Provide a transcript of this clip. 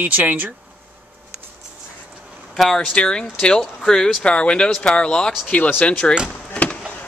Changer, power steering, tilt, cruise, power windows, power locks, keyless entry.